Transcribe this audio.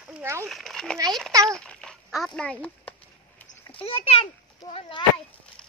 ថ្ងៃថ្ងៃទៅអត់ដីទឿចានពួនហើយ។